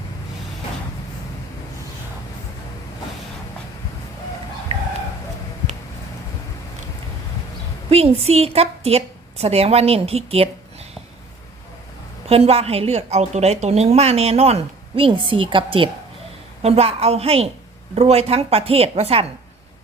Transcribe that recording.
วิ่ง4กับ7แสดงว่าเน้นที่7เพิ่นว่าให้เลือกเอาตัวใดตัวหนึ่งมาแน่นอน วิ่ง4กับ7เพิ่นว่าเอาให้รวยทั้งประเทศว่าสั่น